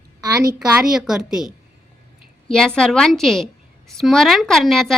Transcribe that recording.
आणि कार्यकर्ते या सर्वांचे स्मरण करण्याचा.